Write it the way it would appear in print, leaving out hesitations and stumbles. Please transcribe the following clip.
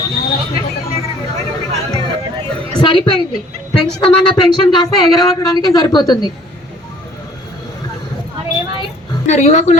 సరిపోయింది. పెంచుతామన్న పెన్షన్ కాస్త ఎగరగొట్టడానికే సరిపోతుంది. మరి ఏమై యువకులు.